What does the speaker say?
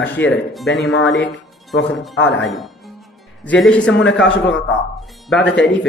عشيرة بني مالك فخذ آل علي. زين ليش يسمونه كاشف الغطاء؟ بعد تأليفه.